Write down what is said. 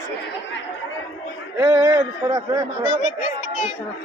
এ।